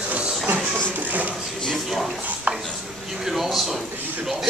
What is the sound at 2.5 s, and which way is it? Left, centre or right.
Speech, right.